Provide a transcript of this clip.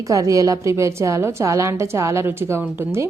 Curry ఎలా prepare చేయాలో చాలా అంటే చాలా రుచిగా ఉంటుంది.